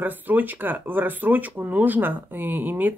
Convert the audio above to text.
В рассрочку нужно иметь.